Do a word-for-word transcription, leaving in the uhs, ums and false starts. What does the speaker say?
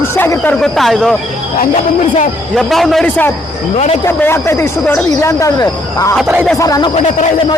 ಖುಷಿಯಾಗಿರ್ತಾರೆ ಗೊತ್ತಾ ಇದು. ಹಂಗೆ ಬಂದ್ಬಿಡಿ ಸರ್. ಹೆಬ್ಬಾವು ನೋಡಿ ಸರ್, ನೋಡಕ್ಕೆ ಭಯ ಆಗ್ತೈತೆ, ಇಷ್ಟು ದೊಡ್ಡದು ಇದೆ ಅಂತಂದ್ರೆ. ಆ ಥರ ಇದೆ ಸರ್, ಅನಕೊಂಡ ಥರ ಇದೆ ನೋಡಿ.